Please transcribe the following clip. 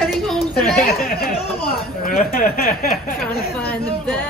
Heading home today. Trying to find the best.